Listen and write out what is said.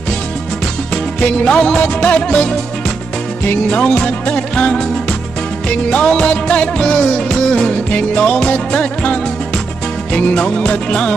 ႁဵင်ၼွင်ႉဢတတ်းမိူင်း ႁဵင်ၼွင်ႉဢတတ်းႁၢင်ႈ ႁဵင်ၼွင်ႉဢတတ်းမိူင်း ႁဵင်ၼွင်ႉဢတတ်းႁၢင်ႈ ႁဵင်ၼွင်ႉဢလႃး